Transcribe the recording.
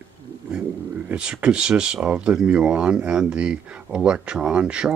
It consists of the muon and the electron.